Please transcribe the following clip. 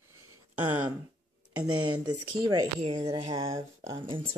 And then this key right here that I have.